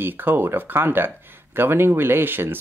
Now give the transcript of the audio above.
Code of Conduct governing relations